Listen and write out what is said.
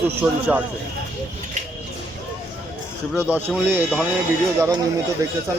সরিষা আছে। সুপ্রিয় দর্শক মণ্ডলী, এই ধরনের ভিডিও যারা নিয়মিত দেখতে চান।